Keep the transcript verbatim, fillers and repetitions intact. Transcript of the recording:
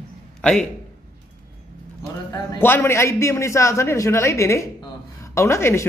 Ay, Mura ta na. Kuan man ni I D man ni sa sa ni national I D ni? Oh. Aw na kay.